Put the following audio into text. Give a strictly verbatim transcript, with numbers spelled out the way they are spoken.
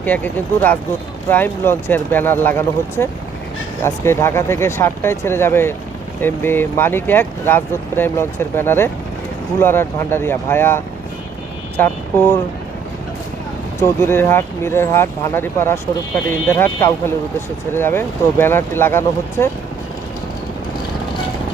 একে কিন্তু রাজদূত প্রাইম লঞ্চের ব্যানার লাগানো হচ্ছে। আজকে ঢাকা থেকে সাতটায় ছেড়ে যাবে এমবি মানিক এক রাজদূত প্রাইম লঞ্চের ব্যানারে হুলারহাট ভান্ডারিয়া ভায়া চাঁদপুর, চৌধুরীরহাট, মীরেরহাট, বানারীপাড়া, স্বরূপকাঠি, ইন্দেরহাট, কাউখালীর উদ্দেশ্যে ছেড়ে যাবে। তো ব্যানারটি লাগানো হচ্ছে।